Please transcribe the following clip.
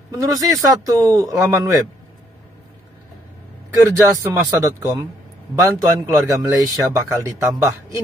Menerusi satu laman web kerjasemasa.com, bantuan keluarga Malaysia bakal ditambah.